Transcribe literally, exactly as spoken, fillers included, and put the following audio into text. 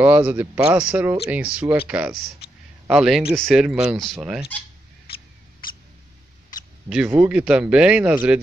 De pássaro em sua casa, além de ser manso, né? Divulgue também nas redes.